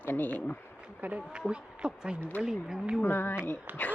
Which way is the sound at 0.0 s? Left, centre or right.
Left.